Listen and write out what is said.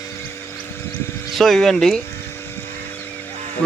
So ఇవండి.